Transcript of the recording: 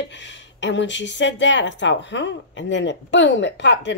And when she said that, I thought, huh? And then it, boom, it popped in.